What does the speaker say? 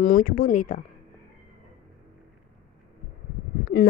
Muito bonita.